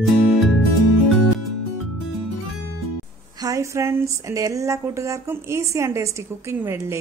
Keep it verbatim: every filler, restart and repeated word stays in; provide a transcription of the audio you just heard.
Hi friends, എന്റെ എല്ലാ കൂട്ടുകാർക്കും easy and tasty cooking വേൾഡിലേക്ക്.